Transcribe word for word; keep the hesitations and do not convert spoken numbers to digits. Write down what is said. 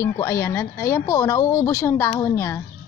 Ko, ayan, ayan po, nauubos yung dahon niya.